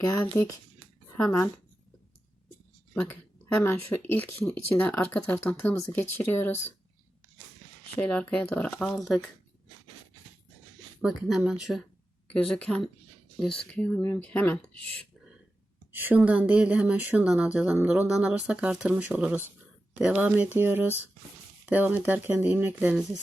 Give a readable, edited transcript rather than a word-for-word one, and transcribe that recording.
Geldik. Hemen bakın, hemen şu ilk içinden arka taraftan tığımızı geçiriyoruz. Şöyle arkaya doğru aldık. Bakın hemen şu gözüküyor mu ki? Hemen şundan değil de hemen şundan alacağız hanımlar. Ondan alırsak artırmış oluruz. Devam ediyoruz. Devam ederken de ilmeklerinizi